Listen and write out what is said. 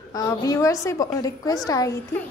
Viewer से request आई थी।